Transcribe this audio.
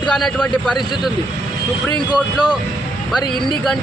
కానటువంటి పరిస్థితి ఉంది. సుప్రీంకోర్టులో మరి ఇన్ని గంటలు.